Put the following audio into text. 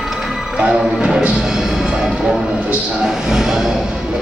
Final reports coming from Frank Borman at this time. Final.